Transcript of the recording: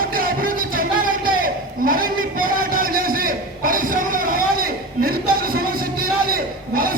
అభివృద్ధి చెందాలంటే మరిన్ని పోరాటాలు చేసి పరిశ్రమలు రావాలి, నిరుద్యోగ సమస్య తీరాలి. వలస.